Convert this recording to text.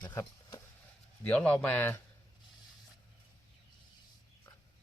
นะครับ เดี๋ยวเรามา